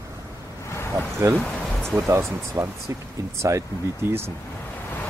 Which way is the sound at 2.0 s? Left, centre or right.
Right.